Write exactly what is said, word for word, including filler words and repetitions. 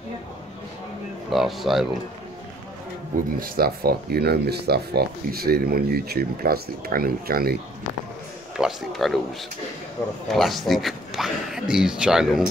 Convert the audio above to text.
Last table with Mustafa. You know Mustafa. You see him on YouTube and Plastic Panels, Johnny. Plastic Panels. Plastic Paddy's channel.